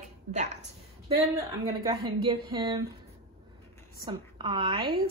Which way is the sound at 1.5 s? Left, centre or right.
Centre.